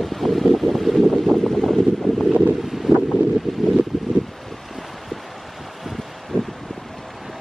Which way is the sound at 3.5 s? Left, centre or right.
Centre.